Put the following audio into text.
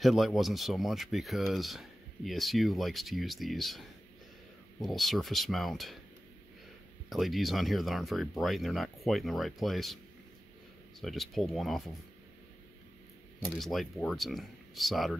Headlight wasn't so much because ESU likes to use these little surface mount LEDs on here that aren't very bright and they're not quite in the right place. So I just pulled one off of one of these light boards and soldered